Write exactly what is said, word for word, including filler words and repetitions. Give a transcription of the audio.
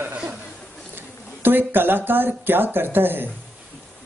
तो एक कलाकार क्या करता है?